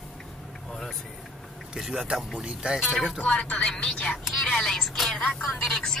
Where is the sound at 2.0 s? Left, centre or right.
Centre.